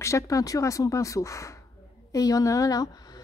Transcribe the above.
Chaque peinture a son pinceau. Et il y en a un là.